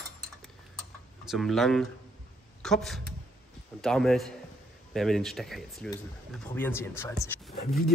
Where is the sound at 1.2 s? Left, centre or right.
Centre.